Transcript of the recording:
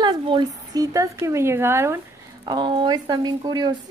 Las bolsitas que me llegaron. Oh, están bien curiosas.